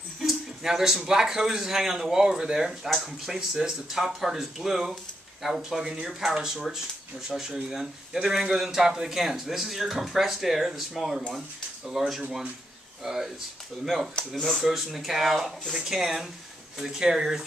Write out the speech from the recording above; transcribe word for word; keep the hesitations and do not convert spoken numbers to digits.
Now there's some black hoses hanging on the wall over there. That completes this. The top part is blue. That will plug into your power source, which I'll show you then. The other end goes on top of the can. So this is your compressed air, the smaller one. The larger one uh, is for the milk. So the milk goes from the cow to the can, to the carrier.